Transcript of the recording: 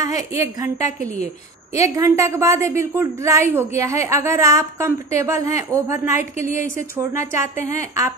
है 1 घंटा के लिए। 1 घंटा के बाद ये बिल्कुल ड्राई हो गया है। अगर आप कंफर्टेबल हैं ओवरनाइट के लिए इसे छोड़ना चाहते हैं, आप।